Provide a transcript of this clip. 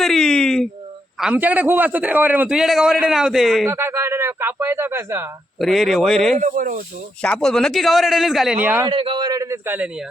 तरी आमच्याकडे खूप असतात रे गवारेडे, मग तुझ्याकडे गवारेडे नाव ते. काय काय नाही, कापायचा कसा? अरे रे, होय रे. बरं होतो. शापोत नक्की गवारेड्यानेच घाले या. गवारेड्यानेच घाल्यानी या.